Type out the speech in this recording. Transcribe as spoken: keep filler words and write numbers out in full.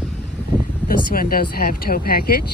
This one does have tow package.